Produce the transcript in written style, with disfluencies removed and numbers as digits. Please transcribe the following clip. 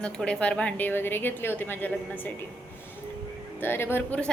थोडेफार भांडे वगैरे घेतले होते माझ्या लग्नासाठी. तर भरपूर.